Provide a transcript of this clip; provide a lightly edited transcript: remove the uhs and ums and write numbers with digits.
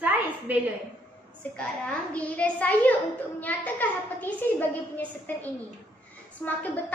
Saiz belon. Sekarang giliran saya untuk menyatakan hipotesis bagi penyiasatan ini. Semakin